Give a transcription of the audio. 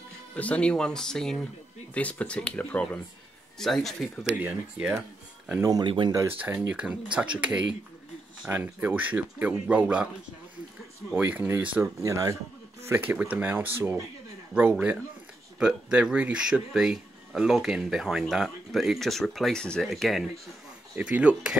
Has anyone seen this particular problem? It's HP Pavilion, yeah, and normally Windows 10 you can touch a key and it will shoot, it will roll up, or you can use the, you know, flick it with the mouse or roll it, but there really should be a login behind that, but it just replaces it again. If you look